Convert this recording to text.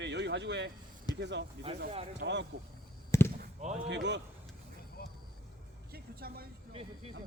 여유 가지고 해. 밑에서 잡아놓고. 오케이, good. 킥 교체 한번 해주시죠.